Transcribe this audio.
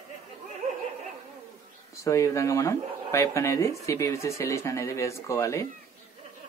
So ఈ విధంగా మనం పైప్ అనేది సిపివిసి సొల్యూషన్ అనేది వేసుకోవాలి.